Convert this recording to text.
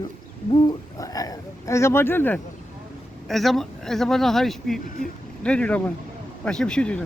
Bu Ezama değil de Ezaman'dan hariç bir ne diyor ama başka bir şey diyor.